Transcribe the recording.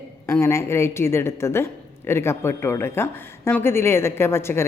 അങ്ങനെ ഗ്രേറ്റ് ചെയ്തെടുത്തത് ഒരു കപ്പ് ഇട്ട് കൊടുക്കാം. നമുക്കിതിൽ ഏതൊക്കെ പച്ചക്കറി